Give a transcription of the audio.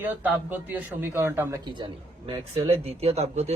তাপগতীয় সমীকরণটা আমরা কি জানি? ম্যাক্সওয়েলের দ্বিতীয় তাপগতীয়।